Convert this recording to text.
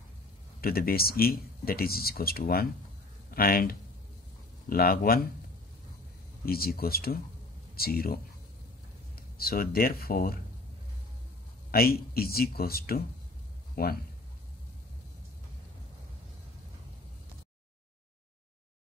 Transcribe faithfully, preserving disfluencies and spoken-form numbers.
to the base e, that is equals to one, and log one is equals to zero. So therefore I is equals to one.